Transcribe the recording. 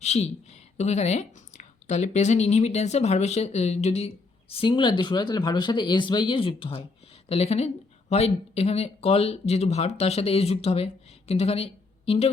She. দেখো, এখানে তাহলে প্রেজেন্ট ইনডিফিনিট টেন্সে ভার্বের সাথে যদি সিঙ্গুলার দিয়ে শুরু হয়, তাহলে ভার্বের সাথে এস বা ইএস যুক্ত হয়। তাহলে এখানে হোয়াই, এখানে কল যেহেতু ভার্ব, তার সাথে এস যুক্ত হবে, কিন্তু এখানে।